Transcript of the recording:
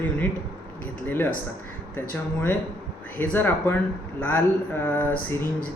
Unit घेतलेले असतात. त्याच्यामुळे हे जर आपण लाल सिरिंज.